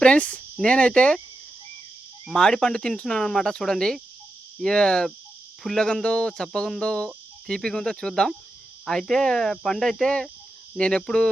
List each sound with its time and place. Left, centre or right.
0.0 s speech: left
2.2 s speech: centre